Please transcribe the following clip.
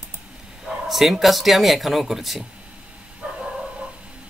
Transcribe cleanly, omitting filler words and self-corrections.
Same কাজটি আমি এখানেও করেছি।